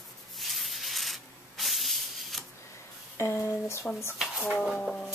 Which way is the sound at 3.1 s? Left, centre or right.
Left.